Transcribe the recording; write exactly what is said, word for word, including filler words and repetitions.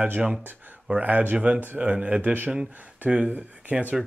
Adjunct or adjuvant in addition to cancer.